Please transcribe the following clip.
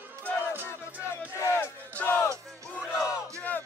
3, 2, 1, tiempo.